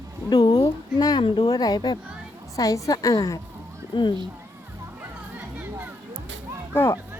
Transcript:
ดูน้ำดูอะไรแบบใสสะอาด ก็